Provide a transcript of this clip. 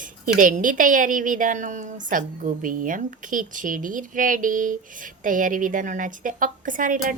ఇదండి తయారీ విధానం. సగ్గు బియ్యం కిచిడి రెడీ. తయారీ విధానం నచ్చితే ఒక్కసారి ఇలా.